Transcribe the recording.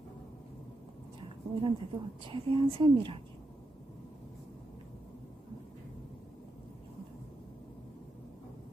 자, 또 이런 데도 최대한 세밀하게.